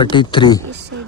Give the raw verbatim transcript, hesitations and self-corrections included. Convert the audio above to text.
Thirty three.